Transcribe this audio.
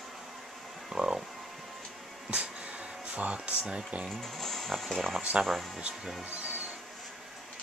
Well, fuck sniping. Not because I don't have a sniper, just because.